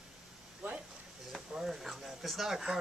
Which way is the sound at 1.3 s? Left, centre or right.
Centre.